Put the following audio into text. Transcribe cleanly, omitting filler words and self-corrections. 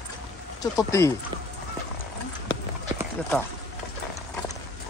ちょっと取っていい？やった。